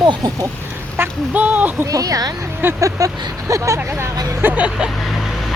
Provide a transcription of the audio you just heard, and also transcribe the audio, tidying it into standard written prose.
Takbo! Hindi yan. Basa ka sa akin.